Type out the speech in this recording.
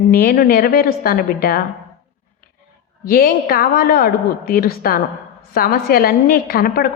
నేను నెరవేరుస్తాను బిడ్డ. ఏం కావాలో అడుగు, తీరుస్తాను. సమస్యలన్నీ కనపడకుండా.